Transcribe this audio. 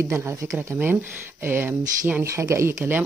جدا على فكرة كمان، مش يعني حاجة اي كلام.